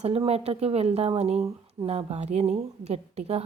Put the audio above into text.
అసలు మ్యాటర్కి వెళ్దామని నా భార్యని గట్టిగా.